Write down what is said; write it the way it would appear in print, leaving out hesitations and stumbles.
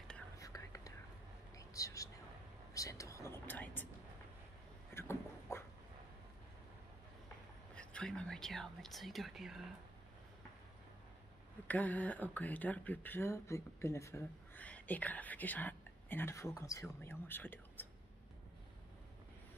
Daar even kijken, daar. Niet zo snel. We zijn toch al op tijd. Voor de koekoek. Ik vind het prima met jou, met iedere keer. Oké, daar heb je op. Ik ben even. Ik ga eventjes en naar de voorkant filmen, jongens. Geduld.